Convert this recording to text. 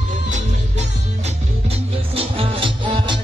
(no speech)